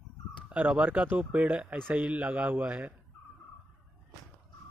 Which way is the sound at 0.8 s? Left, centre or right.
Right.